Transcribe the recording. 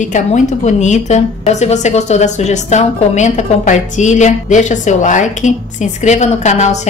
Fica muito bonita. Então, se você gostou da sugestão, comenta, compartilha, deixa seu like, se inscreva no canal se